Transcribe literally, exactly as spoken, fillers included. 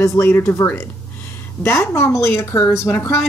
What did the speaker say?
Is later diverted. That normally occurs when a crime